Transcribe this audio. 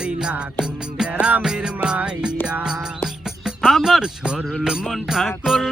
কোন গ্রামের মাইয়া। আমার সরল মনটা।